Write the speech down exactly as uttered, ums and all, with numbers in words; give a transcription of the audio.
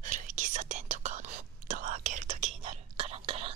古い喫茶店とかのドア開ける時になるカランカラン。